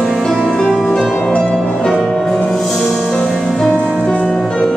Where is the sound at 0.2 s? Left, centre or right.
Centre.